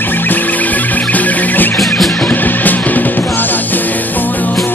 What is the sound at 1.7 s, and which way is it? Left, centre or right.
Music, centre.